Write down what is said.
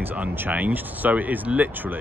Unchanged, so it is literally